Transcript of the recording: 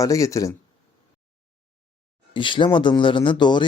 Hale getirin. İşlem adımlarını doğru.